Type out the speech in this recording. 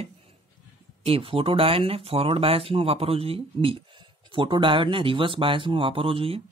એ photo ડાયોડને forward બાયસમાં વાપરવો જોઈએ, બી ફોટો ડાયોડને રિવર્સ બાયસમાં વાપરવો જોઈએ.